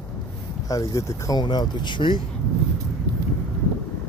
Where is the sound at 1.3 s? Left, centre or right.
Left.